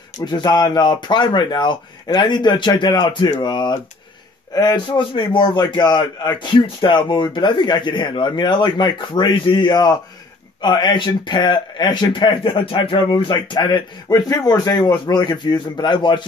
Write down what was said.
which is on Prime right now, and I need to check that out too. It's supposed to be more of like a cute style movie, but I think I can handle it. I mean, I like my crazy action-packed time travel movies like Tenet, which people were saying was really confusing, but I watched